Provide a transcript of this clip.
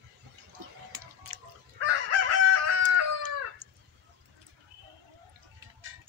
(no speech)